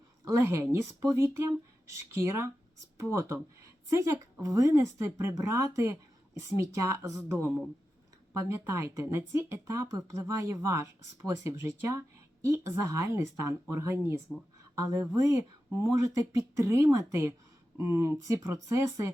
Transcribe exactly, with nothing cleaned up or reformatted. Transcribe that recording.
Легені з повітрям, шкіра з потом. Це як винести, прибрати сміття з дому. Пам'ятайте, на ці етапи впливає ваш спосіб життя і загальний стан організму. Але ви можете підтримати ці процеси.